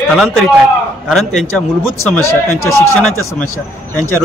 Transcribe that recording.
स्थलांतरित आहेत, कारण त्यांच्या मूलभूत समस्या, त्यांच्या शिक्षणाच्या समस्या, त्यांच्या.